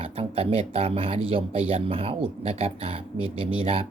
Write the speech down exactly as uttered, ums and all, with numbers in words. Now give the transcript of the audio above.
ตั้งแต่เมตตามหานิยมไปยันมหาอุดนะครับนะมีดเล่มนี้นะ